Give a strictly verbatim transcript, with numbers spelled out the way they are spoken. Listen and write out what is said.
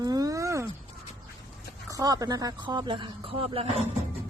ม ครอบแล้วนะคะ ครอบแล้วค่ะ ครอบแล้วค่ะ